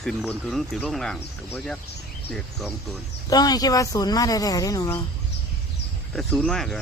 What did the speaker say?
ขึ้นบนตัวหนึงสิลงล่างก็บ่ยักเลขสองตัว ต้องให้คิดว่าศูนย์มาแท้ๆเด้หนูว่า แต่ศูนย์มาก